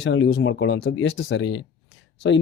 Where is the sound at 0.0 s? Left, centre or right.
Left.